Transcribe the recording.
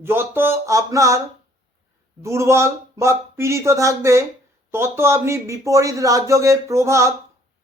যত আপনার দুর্বল বা পীড়িত থাকবে, তত আপনি বিপরীত রাজযোগের প্রভাব।